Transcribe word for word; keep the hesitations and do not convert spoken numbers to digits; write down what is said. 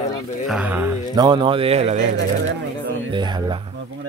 Ajá. No, no, déjala, déjala, déjala. Déjala.